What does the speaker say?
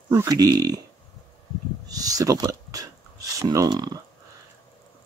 Rookidee, Siddlebutt, Snom.